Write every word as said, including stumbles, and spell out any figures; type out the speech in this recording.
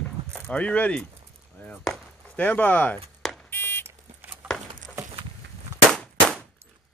Are you ready? I am. Stand by.